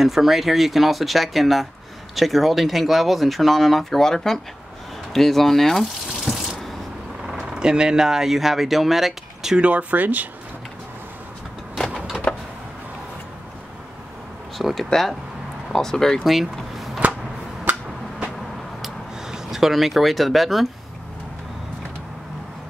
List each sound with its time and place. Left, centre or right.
0.0 s speech: centre
6.2 s water: centre
7.2 s speech: centre
9.6 s speech: right
11.7 s vehicle: centre
14.6 s speech: centre
16.3 s a sound: centre
18.8 s a sound: centre